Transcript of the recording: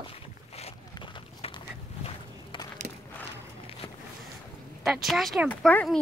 That trash can burnt me.